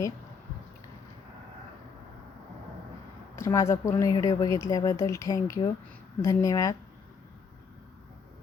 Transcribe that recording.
तर माझा पूर्ण व्हिडिओ बघितल्याबद्दल thank you, धन्यवाद.